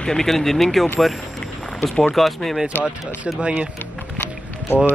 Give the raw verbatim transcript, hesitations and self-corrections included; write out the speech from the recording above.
Chemical engineering के ऊपर। उस पॉडकास्ट में मेरे साथ असद भाई हैं और।